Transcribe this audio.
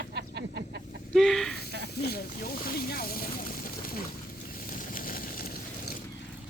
นี่เดี๋ยวสลิงเงากันเลยเนี่ย